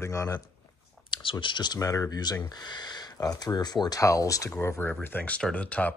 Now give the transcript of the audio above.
On it. So it's just a matter of using 3 or 4 towels to go over everything. Start at the top.